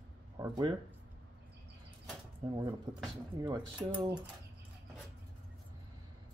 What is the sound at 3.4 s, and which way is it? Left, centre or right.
Speech, centre.